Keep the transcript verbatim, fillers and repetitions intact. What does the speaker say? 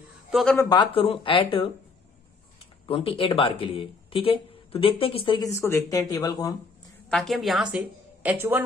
तो अगर मैं बात करूं एट अट्ठाईस बार के लिए, ठीक है, तो देखते हैं किस तरीके से इसको देखते हैं टेबल को हम, ताकि हम यहां से एच वन।